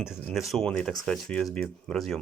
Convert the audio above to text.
Не всований, так сказати, в USB роз'єм.